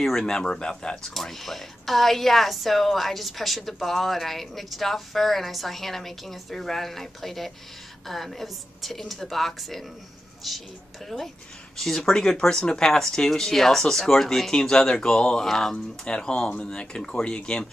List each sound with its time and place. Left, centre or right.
0.0 s a woman's voice: centre
11.7 s speech: centre